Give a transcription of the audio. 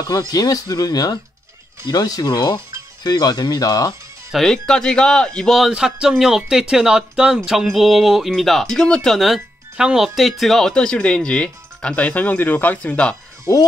그러면 BMS 누르면 이런 식으로 표기가 됩니다. 자, 여기까지가 이번 4.0 업데이트에 나왔던 정보입니다. 지금부터는 향후 업데이트가 어떤 식으로 되는지 간단히 설명드리도록 하겠습니다.